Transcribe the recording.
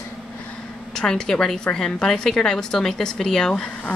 Trying to get ready for him, but I figured I would still make this video.